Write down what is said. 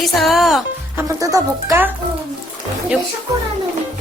여기서 한번 뜯어볼까? 근데 쇼코라는.